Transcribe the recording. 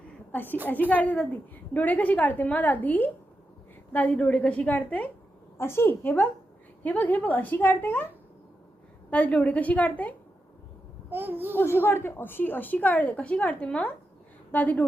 अशी अशी काढते दादी. डोळे कशी काढते मा दादी? दादी डोळे कशी काढते? अशी. हे बघ, हे बघ, हे बघ, अशी काढते का दादी? डोळे कशी काढते? कशी काढते? अशी अशी काढते. कशी काढते मा दादी? डोळे.